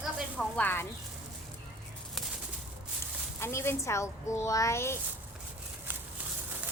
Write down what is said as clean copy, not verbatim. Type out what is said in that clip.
ก็เป็นของหวาน อันนี้เป็นเฉาก๊วย